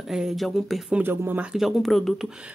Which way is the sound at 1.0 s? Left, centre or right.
Right.